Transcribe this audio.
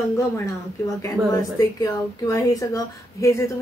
रंग म्हणा किंवा कॅनव्हास ते किंवा हे सगळं हे जे तुम्ही.